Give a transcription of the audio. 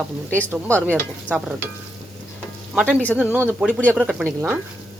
சாப்பிடணும். டேஸ்ட் ரொம்ப அருமையாக இருக்கும் சாப்பிட்றதுக்கு. மட்டன் பீஸ் வந்து இன்னும் கொஞ்சம் பொடி பொடியாக கூட கட் பண்ணிக்கலாம்.